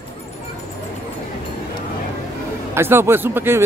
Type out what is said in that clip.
Ahí está pues un pequeño video.